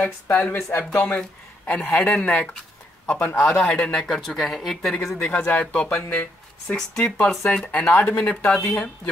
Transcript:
Pelvis, abdomen and head and neck. अपन आधा head and neck कर चुके हैं। एक तरीके से देखा जाए तो अपन ने 60% एनाटॉमी निपटा दी है। जो।